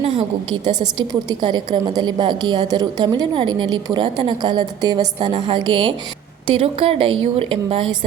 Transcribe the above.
ಹಾಗೂ ಗೀತಾ ಷಷ್ಠಿಪೂರ್ತಿ ಕಾರ್ಯಕ್ರಮದಲ್ಲಿ ಭಾಗಿಯಾದರು. ತಮಿಳುನಾಡಿನಲ್ಲಿ ಪುರಾತನ ಕಾಲದ ದೇವಸ್ಥಾನ ಹಾಗೆ ತಿರುಕಡೈಯೂರ್ ಎಂಬ ಹೆಸರು.